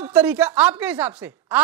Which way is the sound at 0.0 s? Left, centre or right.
Centre.